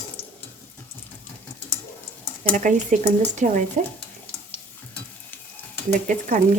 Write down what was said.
त्याला काही सेकंदच ठेवायचं आहे, लगेच काढून.